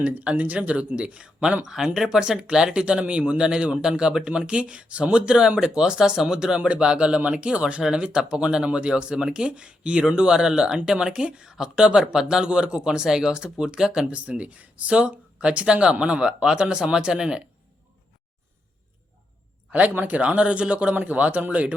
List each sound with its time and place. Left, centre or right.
0.0 s speech: right; by 6.5 s centre
6.5 s speech: right
7.8 s speech: centre
14.1 s speech: right
14.8 s speech: right
19.7 s speech: right
20.1 s speech: right
20.9 s speech: right